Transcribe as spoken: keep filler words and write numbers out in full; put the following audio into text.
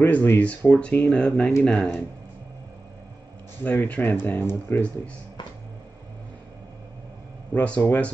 Grizzlies, fourteen of ninety-nine. Larry Trantham with Grizzlies. Russell Westbrook.